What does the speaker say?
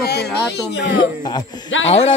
Ahora.